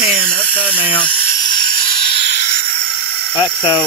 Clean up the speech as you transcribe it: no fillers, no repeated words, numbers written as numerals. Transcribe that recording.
Can upside down, like so.